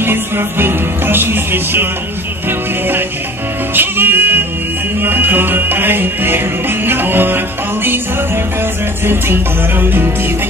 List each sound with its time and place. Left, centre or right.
0.0 s music: right
3.7 s music: right
9.0 s music: right